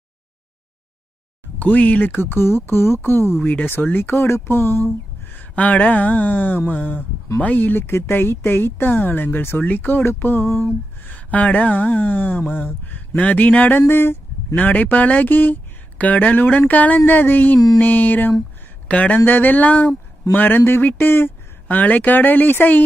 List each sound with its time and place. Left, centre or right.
1.5 s speech: left
2.3 s speech: left
3.4 s speech: centre
4.0 s speech: left
11.0 s a man's voice: left